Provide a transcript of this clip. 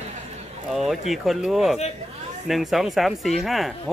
โอ้ กี่คนลูก หนึ่ง สอง สาม สี่ ห้า